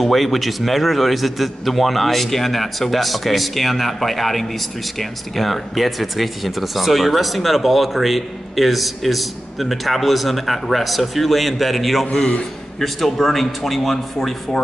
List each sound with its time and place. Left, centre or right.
0.0 s a man's voice: centre
12.1 s a man's voice: left
12.7 s a man's voice: centre